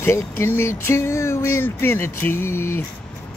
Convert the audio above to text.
Taking me to infinity.